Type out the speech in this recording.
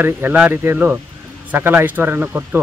ಎಲ್ಲ ರೀತಿಯಲ್ಲೂ ಸಕಲ ಐಶ್ವರ್ಯವನ್ನು ಕೊಟ್ಟು.